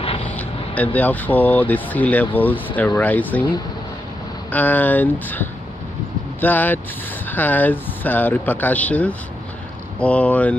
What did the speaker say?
And therefore the sea levels are rising, and that has repercussions on